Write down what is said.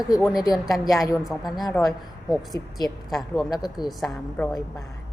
ก็คือโอนในเดือนกันยายน 2567 ค่ะ รวมแล้วก็คือ 300 บาท